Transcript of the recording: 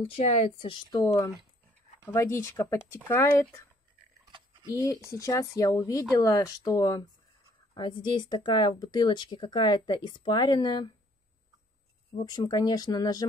Получается, что водичка подтекает. И сейчас я увидела, что здесь такая в бутылочке какая-то испарина. В общем, конечно, нажимаю.